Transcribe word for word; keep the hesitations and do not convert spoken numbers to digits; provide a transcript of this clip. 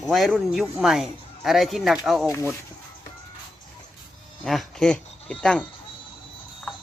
วัยรุ่นยุคใหม่ อะไรที่หนักเอาออกหมด นะโอเค ติดตั้ง